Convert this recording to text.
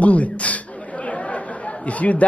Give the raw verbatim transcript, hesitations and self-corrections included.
Google it. If you